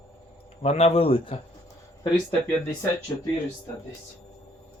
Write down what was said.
Вона велика. 350-400 десь.